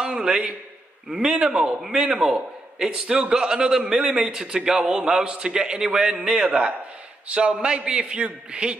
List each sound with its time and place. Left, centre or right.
0.0 s a man's voice: centre